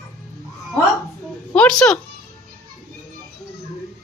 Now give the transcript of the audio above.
Odds.